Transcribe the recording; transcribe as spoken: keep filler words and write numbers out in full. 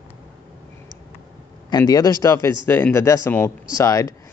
And the other stuff is the, in the decimal side.